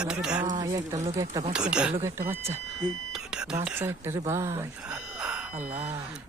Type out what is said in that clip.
আরে ভাই, একটা লোক একটা বাচ্চা, একটা লোক একটা বাচ্চা, বাচ্চা একটা রে ভাই। আল্লাহ।